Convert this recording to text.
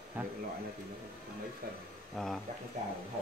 Hả? Loại này thì nó có mấy phần. À. Chắc nó cào.